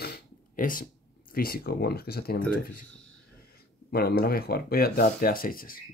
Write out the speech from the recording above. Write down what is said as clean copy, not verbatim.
Es físico. Bueno, es que esa tiene mucho físico. Bueno, me la voy a jugar. Voy a darte a Seiches.